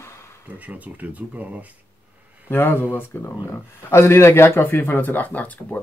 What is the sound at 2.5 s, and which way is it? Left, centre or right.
Speech, left.